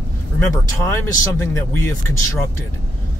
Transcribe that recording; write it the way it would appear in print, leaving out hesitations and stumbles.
Remember, time is something that we have constructed.